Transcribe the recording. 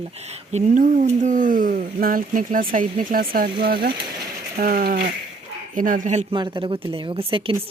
ಇನ್ನೂ ಒಂದು ನಾಲ್ಕನೇ ಕ್ಲಾಸ್, ಐದನೇ ಕ್ಲಾಸ್ ಆಗುವಾಗ ಏನಾದರೂ ಹೆಲ್ಪ್ ಮಾಡ್ತಾರೆ ಗೊತ್ತಿಲ್ಲ. ಇವಾಗ ಸೆಕೆಂಡ್.